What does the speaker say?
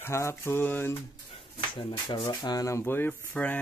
Hapon sa nakaraan ng boyfriend.